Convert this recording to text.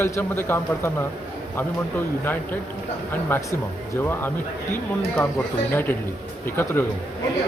कल्चरमध्ये काम करताना आम्ही म्हणतो United and maximum. जेव्हा आम्ही टीम म्हणून काम करतो युनायटेडली, एकत्र येऊन.